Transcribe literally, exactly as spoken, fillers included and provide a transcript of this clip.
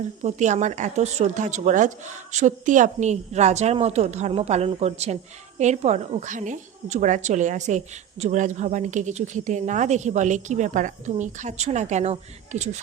প্রতি আমার এত শ্রদ্ধা যুবরাজ, সত্যি আপনি রাজার মতো ধর্ম পালন করছেন। এরপর ওখানে যুবরাজ চলে আসে। যুবরাজ ভবানীকে কিছু খেতে না দেখে বলে, কি ব্যাপার, তুমি খাচ্ছ না কেন? কিছু?